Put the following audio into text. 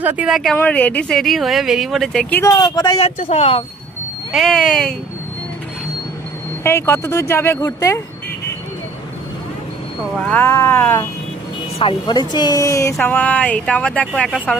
সরস্বতীরা কেমন রেডি সেডি হয়ে বেরিয়ে পড়েছে। কি গো, কোথায় যাচ্ছে সব? এই এই কত দূর যাবে ঘুরতে? বাহ, শাড়ি পরেছে সবাই। এটা আবার দেখো একটা।